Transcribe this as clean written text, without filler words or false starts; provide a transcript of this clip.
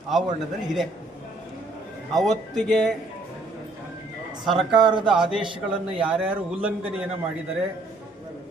ಆವರಣದಲ್ಲಿ ಇದೆ. ಅವತ್ತಿಗೆ ಸರ್ಕಾರದ ಆದೇಶಗಳನ್ನು ಯಾರ್ಯಾರು ಉಲ್ಲಂಘನೆಯನ್ನು ಮಾಡಿದರೆ.